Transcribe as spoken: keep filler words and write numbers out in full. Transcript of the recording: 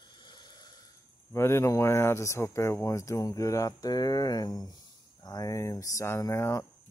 But anyway, I just hope everyone's doing good out there, and I am signing out.